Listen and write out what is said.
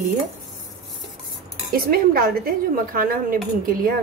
है। इसमें हम डाल देते हैं जो मखाना हमने भून के लिया।